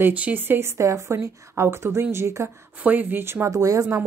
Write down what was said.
Letícia Stephanie, ao que tudo indica, foi vítima do ex-namorado.